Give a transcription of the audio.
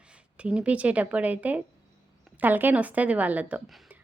తినిపించేటప్పుడైతే తలకాయ నొస్తుంది వాళ్ళతో.